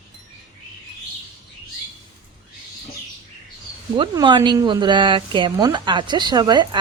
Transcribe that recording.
Good morning বন্ধুরা, কেমন আছে সবাই?